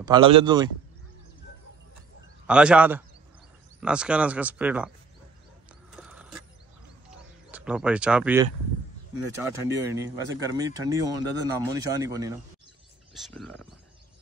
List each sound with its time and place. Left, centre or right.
0.0 s speech: centre
2.4 s speech: centre
5.9 s a sound: centre
7.5 s speech: centre
9.7 s speech: centre
13.1 s speech: centre